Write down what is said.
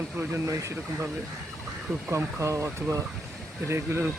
প্রয়োজন নয় সেরকমভাবে খুব কম খাওয়া অথবা রেগুলার।